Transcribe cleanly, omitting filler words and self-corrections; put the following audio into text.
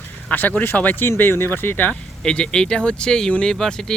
আশা করি সবাই চিনবে ইউনিভার্সিটিটা। এই যে এইটা হচ্ছে ইউনিভার্সিটি।